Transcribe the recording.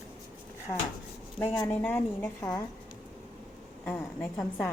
ค่ะใบงานในหน้านี้นะคะ ในคำสั่ง